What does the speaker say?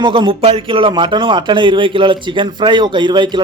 ఒక 35 కిలోల మటన్, అట్లనే 20 కిలోల చికెన్ ఫ్రై, ఒక 20 కిలోల.